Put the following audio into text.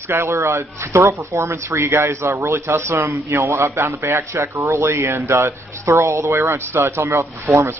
Skyler, thorough performance for you guys. Really testing them, up on the back check early and thorough all the way around. Just tell me about the performance.